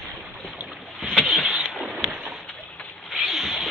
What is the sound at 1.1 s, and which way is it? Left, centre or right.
Vehicle, centre.